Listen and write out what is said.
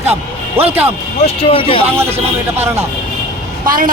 Welcome. কিন্তু বাংলাদেশের মানুষ এটা পারে না, পারে না।